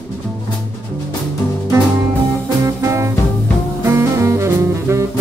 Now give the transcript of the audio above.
(no speech)